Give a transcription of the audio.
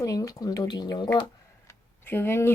뿌린 곰돌이 인형과 뷰뷰님.